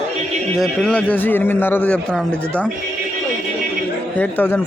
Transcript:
పిల్లలు వచ్చేసి 8.5తో చెప్తున్నానండి జత. 8,000.